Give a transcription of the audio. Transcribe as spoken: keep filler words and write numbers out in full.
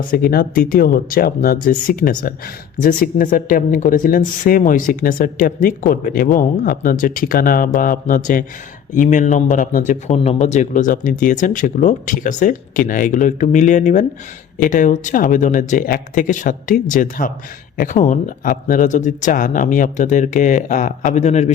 আছে কিনা। তৃতীয় হচ্ছে আপনার যে সিগনেচার, যে সিগনেচারটি আপনি করেছিলেন সেম ওই সিগনেচারটি আপনি করবেন এবং আপনার যে ঠিকানা বা আপনার যে ইমেল নম্বর, আপনার যে ফোন নম্বর যেগুলো যে আপনি দিয়েছেন সেগুলো ঠিক আছে কিনা, এগুলো একটু মিলিয়ে নেবেন। এটাই হচ্ছে আবেদনের যে এক থেকে সাতটি যে ধাপ। এখন আপনারা যদি চান আমি আপনাদেরকে আবেদনের।